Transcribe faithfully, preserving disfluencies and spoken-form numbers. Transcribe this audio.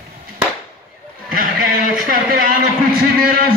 Tak je odstartováno, kluci.